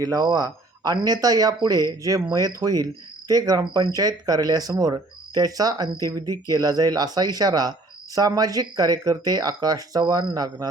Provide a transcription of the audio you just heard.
लावावा, अन्यथा यापुढे जे मयत होईल ते ग्रामपंचायत कार्यालयासमोर त्याचा अंत्यविधी केला जाईल, असा इशारा सामाजिक कार्यकर्ते आकाश चव्हाण, नागनाथ.